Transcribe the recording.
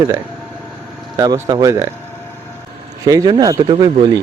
যায়, ব্যবস্থা হয়ে যায়। সেই জন্য এতটুকুই বলি।